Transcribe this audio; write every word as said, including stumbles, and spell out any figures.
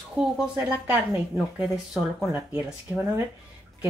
Jugos de la carne y no quede solo con la piel. Así que van a ver que